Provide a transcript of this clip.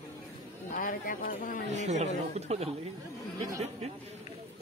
ᱟᱨ ᱪᱟ ᱠᱚ।